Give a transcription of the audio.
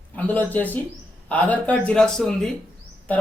అందులో వచ్చేసి Aadhaar card xerox ఉంది.